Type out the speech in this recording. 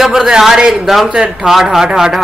ऊपर तो यार एकदम से ठा ठा ठा ठा।